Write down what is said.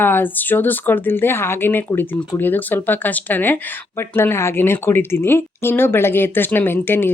ಶೋಧಿಸ್ಕೊಳ್ದಿಲ್ದೆ ಹಾಗೇನೆ ಕುಡಿತೀನಿ. ಕುಡಿಯೋದಕ್ಕೆ ಸ್ವಲ್ಪ ಕಷ್ಟನೇ, ಬಟ್ ನಾನು ಹಾಗೇನೆ ಕುಡಿತೀನಿ. ಇನ್ನು ಬೆಳಗ್ಗೆ ಎದ್ದ ತಕ್ಷಣ ಮೆಂತ್ಯ ನೀರು.